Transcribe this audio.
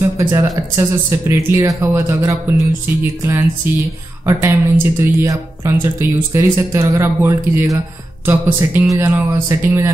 आपका ज़्यादा अच्छा से सेपरेटली रखा हुआ है। तो अगर आपको न्यूज़ चाहिए, ग्लांस चाहिए और टाइमलाइन चाहिए तो ये आप लॉन्चर तो यूज़ कर ही सकते हैं। और अगर आप होल्ड कीजिएगा तो आपको सेटिंग में जाना होगा। सेटिंग में जाने